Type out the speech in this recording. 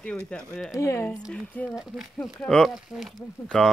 Deal with that when it happens. Yeah, we'll deal that. We'll cross that bridge when we Gone.